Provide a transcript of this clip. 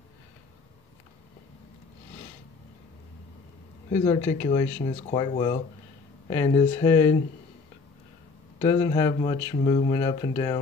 His articulation is quite well, and his head doesn't have much movement up and down.